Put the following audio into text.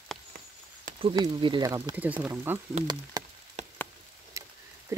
부비부비를 내가 못해줘서 그런가?